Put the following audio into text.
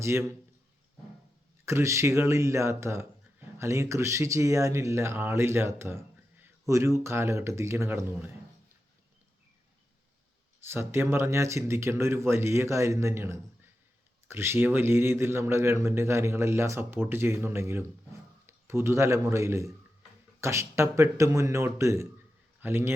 രാജ്യം കൃഷികളില്ലാത്ത അല്ലെങ്കിൽ കൃഷി ചെയ്യാനില്ല ആളില്ലാത്ത ഒരു കാലഘട്ടത്തിലേക്കാണ് കടന്നു പോകുന്നത്. സത്യം പറഞ്ഞാൽ ചിന്തിക്കേണ്ട ഒരു വലിയ കാര്യം തന്നെയാണത്. കൃഷിയെ വലിയ രീതിയിൽ നമ്മുടെ ഗവൺമെൻറ് കാര്യങ്ങളെല്ലാം സപ്പോർട്ട് ചെയ്യുന്നുണ്ടെങ്കിലും പുതുതലമുറയിൽ കഷ്ടപ്പെട്ട് മുന്നോട്ട് അല്ലെങ്കിൽ.